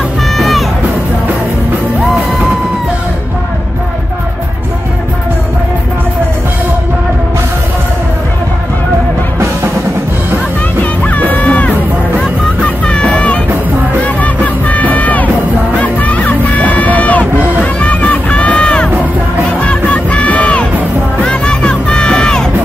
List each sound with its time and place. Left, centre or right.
0.4 s music: centre
10.8 s music: left
17.7 s crowd: left
19.6 s music: left
21.2 s crowd: centre